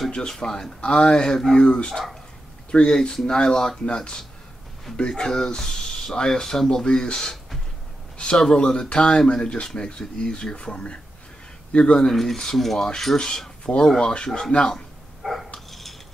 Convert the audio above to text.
Are just fine. I have used 3/8 nylock nuts because I assemble these several at a time and it just makes it easier for me. You're going to need some washers, 4 washers. Now,